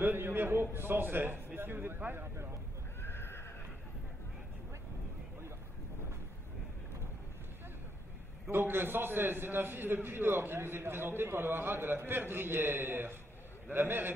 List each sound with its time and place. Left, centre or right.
0.0 s a man's voice: right
3.0 s horse: left
8.5 s a man's voice: right